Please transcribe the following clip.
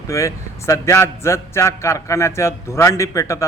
सध्या जतच्या कारखान्याच्या धुरांडी पेटत.